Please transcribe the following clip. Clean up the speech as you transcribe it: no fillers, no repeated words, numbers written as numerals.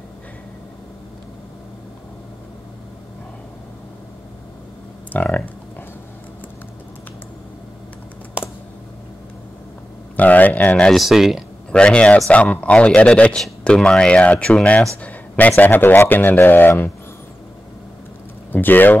Alright, and as you see right here, so I'm only added H to my TrueNAS. Next, I have to log in the jail.